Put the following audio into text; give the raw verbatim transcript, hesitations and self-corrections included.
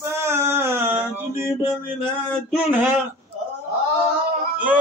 دولها.